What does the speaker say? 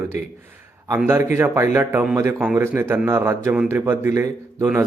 होते. आमदारकीच्या पहिल्या टर्ममध्ये काँग्रेसने त्यांना राज्यमंत्रीपद दिले. दोन.